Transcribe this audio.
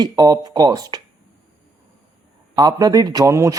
Of cost. আপনাদের জন্ম।